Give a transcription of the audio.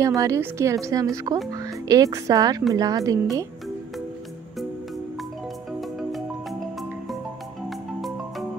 हमारी, उसकी हेल्प से हम इसको एक साथ मिला देंगे।